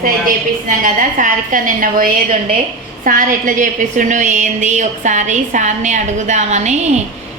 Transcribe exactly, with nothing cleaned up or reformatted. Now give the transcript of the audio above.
చేపిస్తున్నాం కదా సారిక, నిన్న పోయేది ఉండే. సార్ ఎట్లా చేపిస్తుండు ఏంది ఒకసారి సార్ని అడుగుదామని.